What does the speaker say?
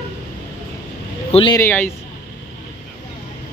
खुल नहीं रही गाइस।